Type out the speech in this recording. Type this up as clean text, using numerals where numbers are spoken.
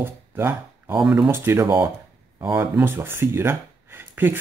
8. Ja, men då måste ju det vara, ja, det måste vara 4.